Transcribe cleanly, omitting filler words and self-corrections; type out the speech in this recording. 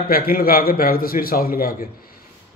Packing लगा के, bag तस्वीर साथ लगा के।